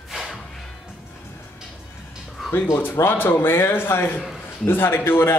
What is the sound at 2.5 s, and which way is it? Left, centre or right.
A man's voice, left.